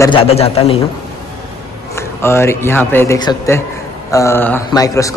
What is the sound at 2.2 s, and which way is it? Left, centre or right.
Speech, centre.